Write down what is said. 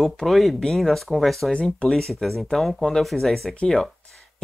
Proibindo as conversões implícitas. Então, quando eu fizer isso aqui, ó,